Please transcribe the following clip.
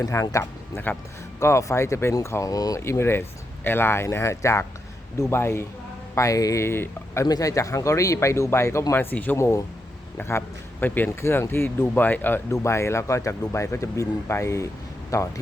นทางกลับนะครับ ก็ flight จะเป็นของ Emirates Airline นะฮะจากดูไบ ไป เอ้ยไม่ใช่จากฮังการีไปดูไบก็ประมาณ 4 ชั่วโมงนะครับ ไปเปลี่ยนเครื่องที่ดูไบแล้วก็จากดูไบก็จะบินไป ต่อที่